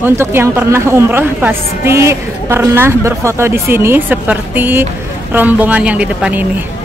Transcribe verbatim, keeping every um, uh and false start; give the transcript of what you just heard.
Untuk yang pernah umroh pasti pernah berfoto di sini seperti rombongan yang di depan ini.